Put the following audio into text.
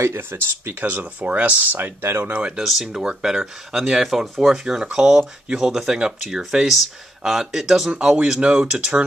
If it's because of the 4S, I don't know. It does seem to work better. On the iPhone 4, if you're in a call, you hold the thing up to your face. It doesn't always know to turn